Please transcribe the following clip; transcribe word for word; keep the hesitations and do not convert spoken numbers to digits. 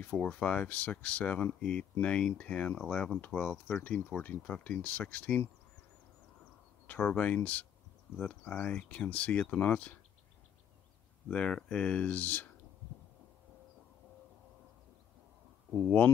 Four, five, six, seven, eight, nine, ten, eleven, twelve, thirteen, fourteen, fifteen, sixteen turbines that I can see at the minute. There is one.